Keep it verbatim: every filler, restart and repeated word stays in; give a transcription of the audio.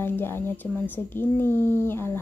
Belanjaannya cuman segini.